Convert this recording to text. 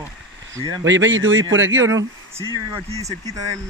Oye, Peñi, ¿tú vivís por aquí o no? Sí, yo vivo aquí cerquita del